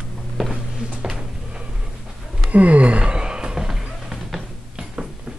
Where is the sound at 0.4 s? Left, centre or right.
Centre.